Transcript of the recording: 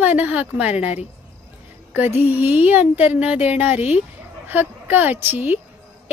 हाक मारणारी, कधीही अंतर न देणारी हक्काची.